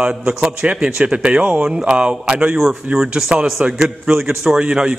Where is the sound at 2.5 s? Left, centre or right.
Centre.